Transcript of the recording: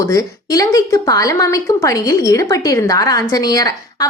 இலங்கைக்கு பாலம் அமைக்கும் பணியில் ஈடுபட்டிருந்தார் ஆஞ்சநேயர்.